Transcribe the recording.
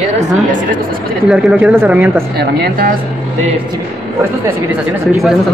Piedras y así restos así fáciles. Y la arqueología de las herramientas. Herramientas, de restos de civilizaciones antiguas.